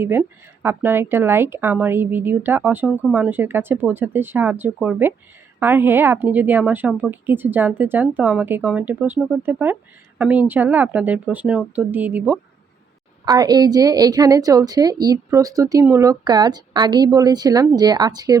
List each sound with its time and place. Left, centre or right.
0.0 s a woman's voice: centre